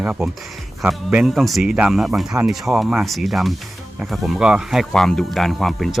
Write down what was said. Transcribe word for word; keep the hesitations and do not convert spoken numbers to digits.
นะครับผมขับเบนซ์ต้องสีดำนะบางท่านนี่ชอบมากสีดำนะครับผมก็ให้ความดุดันความเป็นเจ้า